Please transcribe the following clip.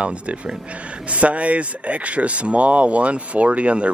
Sounds different. Size extra small, 140 on the